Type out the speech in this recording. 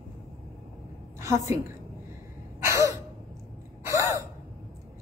Huffing.